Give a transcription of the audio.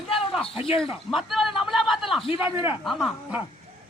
அங்கே இருக்கட்டும். மத்த வேலை நம்மளே பார்த்தலாம். நீ பாத்துக்கிற. ஆமா. ஆ.